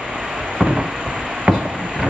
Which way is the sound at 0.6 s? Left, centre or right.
Centre.